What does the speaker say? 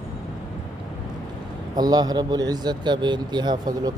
अल्लाह रब्बुल इज़्ज़त का बेइंतहा फ़ज़ल।